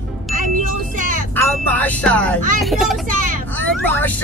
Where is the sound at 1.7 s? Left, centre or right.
Centre.